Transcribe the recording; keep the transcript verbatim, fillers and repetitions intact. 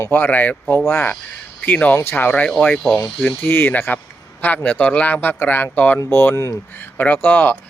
เพราะอะไรเพราะว่าพี่น้องชาวไร่อ้อยของพื้นที่นะครับ ภาคเหนือตอนล่างภาคกลางตอนบน แล้วก็